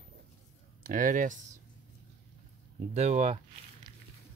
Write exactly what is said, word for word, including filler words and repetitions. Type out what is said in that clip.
Раз, два.